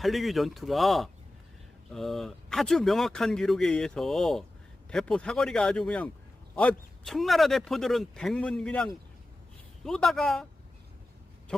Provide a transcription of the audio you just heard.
팔리귀 전투가 아주 명확한 기록에 의해서 대포 사거리가 아주 그냥 청나라 대포들은 백문 그냥 쏘다가.